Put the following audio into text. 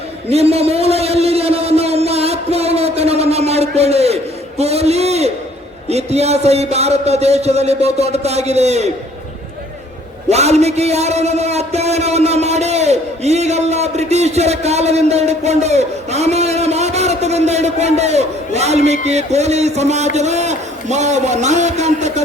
ನಿಮ್ಮ ಮೂಲ ಎಲ್ಲಿದೆ ಅನ್ನೋದನ್ನ ಒಮ್ಮೆ ಆತ್ಮಾವಲೋಕನವನ್ನ ಮಾಡಿಕೊಳ್ಳಿ. ಕೋಲಿ ಇತಿಹಾಸ ಈ ಭಾರತ ದೇಶದಲ್ಲಿ ಬಹು ದೊಡ್ಡದಾಗಿದೆ. ವಾಲ್ಮೀಕಿ ಯಾರು ಅನ್ನೋದನ್ನ ಅಧ್ಯಯನವನ್ನ ಮಾಡಿ. ಈಗಲ್ಲ, ಬ್ರಿಟಿಷರ ಕಾಲದಿಂದ ಹಿಡ್ಕೊಂಡು, ರಾಮಾಯಣ ಮಹಾಭಾರತದಿಂದ ಹಿಡ್ಕೊಂಡು ವಾಲ್ಮೀಕಿ ಕೋಲಿ ಸಮಾಜದ ನಾಯಕ ಅಂತ.